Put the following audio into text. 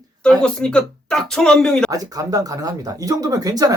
떨궜으니까 딱 총 한 병이다. 아직 감당 가능합니다. 이 정도면 괜찮아요.